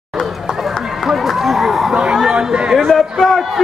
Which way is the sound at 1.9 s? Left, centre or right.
Right.